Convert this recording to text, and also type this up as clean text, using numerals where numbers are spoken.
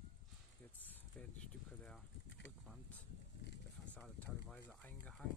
Jetzt werden die Stücke der Rückwand der Fassade teilweise eingehangen.